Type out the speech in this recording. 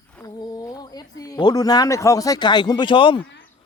โอ้โห FC โอ้ดูน้ำในคลองไส้ไก่คุณผู้ชม